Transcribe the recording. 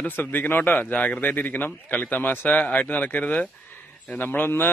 ശ്രദ്ധിക്കണോട്ടോ, ജാഗ്രതയായിട്ടിരിക്കണം. കളിത്തമാശ ആയിട്ട് നടക്കരുത്. നമ്മളൊന്ന്.